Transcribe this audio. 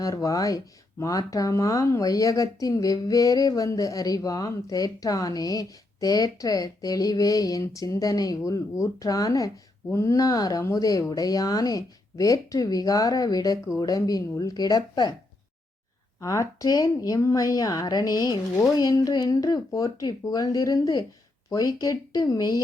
உணர்வாய் மாற்றமாம் வையகத்தின் வெவ்வேறே வந்து அறிவாம் தேற்றானே. தேற்ற தெளிவே என் சிந்தனை உள் ஊற்றான உன்னார் அமுதே உடையானே வேற்று விகார விடக்கு உடம்பின் உள் கிடப்ப. ஆற்றேன் எம் ஐயா அரணே ஓ என்று என்று போற்றி புகழ்ந்திருந்து பொய்கெட்டு மெய்.